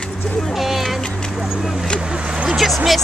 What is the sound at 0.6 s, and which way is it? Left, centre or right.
Music, centre.